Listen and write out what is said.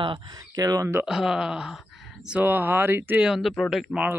ಕೆಲವೊಂದು. ಸೊ ಆ ರೀತಿ ಒಂದು ಪ್ರೊಟೆಕ್ಟ್.